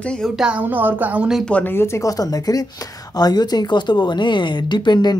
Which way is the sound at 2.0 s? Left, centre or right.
Left.